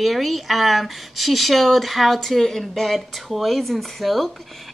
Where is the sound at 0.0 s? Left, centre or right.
Centre.